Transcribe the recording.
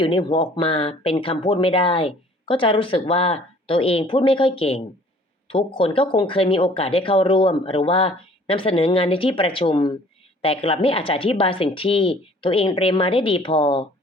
อยู่ในหัวออกมาเป็นคำพูดไม่ได้ ก็จะรู้สึกว่าตัวเองพูดไม่ค่อยเก่ง ทุกคนก็คงเคยมีโอกาสได้เข้าร่วม หรือว่านำเสนองานในที่ประชุม แต่กลับไม่อาจจะอธิบายสิ่งที่ตัวเองเตรียมมาได้ดีพอ